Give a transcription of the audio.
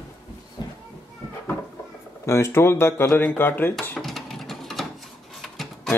Now install the color ink cartridge.